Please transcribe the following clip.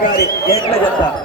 గారి ఎడ్ల జత.